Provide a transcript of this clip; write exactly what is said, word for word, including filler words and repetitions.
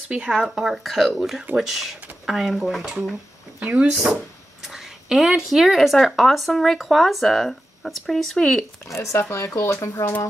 We have our code, which I am going to use. And here is our awesome Rayquaza. That's pretty sweet. It's definitely a cool looking promo.